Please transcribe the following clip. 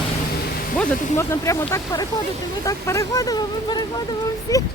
Боже, тут можна прямо так переходити, ми так переходимо, ми переходимо всі.